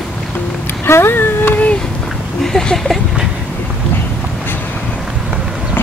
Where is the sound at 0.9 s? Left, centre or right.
Left.